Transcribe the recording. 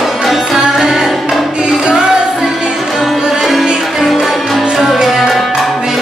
Saber y gocen y logren y tengan mucho bien.